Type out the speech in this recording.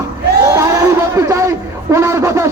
তাই আমি বলতে চাই ওনার কথা।